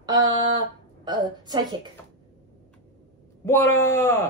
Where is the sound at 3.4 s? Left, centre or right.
Centre.